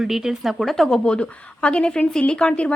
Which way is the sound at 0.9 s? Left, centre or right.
Centre.